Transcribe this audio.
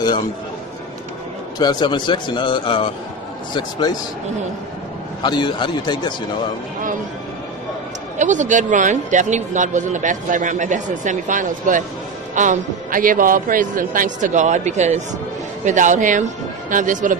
12.76 in sixth place. How do you take this? You know, It was a good run. Definitely not wasn't the best because I ran my best in the semifinals, but I give all praises and thanks to God because without Him, none of this would have.